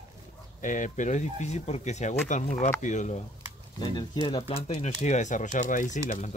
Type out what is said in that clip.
Pero es difícil porque se agotan muy rápido la energía de la planta y no llega a desarrollar raíces y la planta.